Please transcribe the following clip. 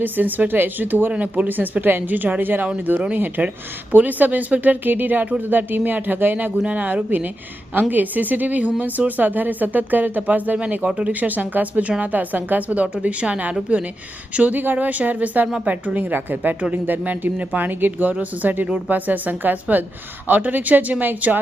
Police inspector HD તુવર અને police inspector NG Jadeja નાઓની દોરવણી હેઠળ police sub inspector કેડી Rathod તથા ટીમે આ ઠગાઈના ગુનાના આરોપીને અંગે CCTV, human source આધારે સતત કરેલ તપાસ દરમિયાન એક ઓટો રિક્ષા શંકાસ્પદ જણાતા શંકાસ્પદ ઓટો રિક્ષા અને આરોપીઓને શોધી કાઢવા શહેર વિસ્તારમાં પેટ્રોલિંગ રાખેલ. પેટ્રોલિંગ દરમિયાન ટીમને પાણીગેટ ગૌરવ સોસાયટી રોડ પાસે આ શંકાસ્પદ ઓટો રિક્ષા, જેમાં એક ચાલક.